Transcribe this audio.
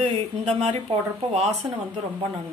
இந்த மாதிரி போடுறப்போ வாசனை வந்து ரொம்ப நல்லா.